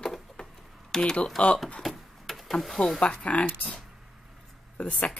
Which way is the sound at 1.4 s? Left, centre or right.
Left.